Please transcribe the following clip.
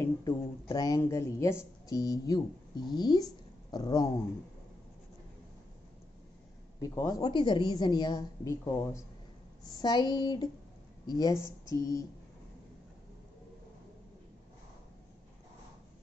To triangle STU is wrong. Because what is the reason here? Because side ST